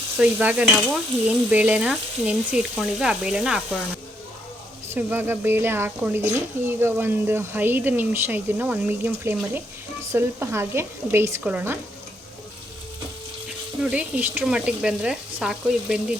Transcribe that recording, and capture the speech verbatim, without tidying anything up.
So ಇವಾಗ ನಾವು ಏನು ಬೇಳೆನ ನೆನೆಸಿ ಇಟ್ಕೊಂಡಿದ್ವಿ, ಆ ಬೇಳೆನ ಹಾಕೊಳ್ಳೋಣ. ಸೊ ಇವಾಗ ಬೇಳೆ ಹಾಕ್ಕೊಂಡಿದ್ದೀನಿ. ಈಗ ಒಂದು ಐದು ನಿಮಿಷ ಇದನ್ನು ಒಂದು ಮೀಡಿಯಮ್ ಫ್ಲೇಮಲ್ಲಿ ಸ್ವಲ್ಪ ಹಾಗೆ ಬೇಯಿಸ್ಕೊಳ್ಳೋಣ. ನೋಡಿ, ಇಷ್ಟರ ಮಟ್ಟಿಗೆ ಬಂದರೆ ಸಾಕು. ಈಗ ಬೆಂದಿದೆ.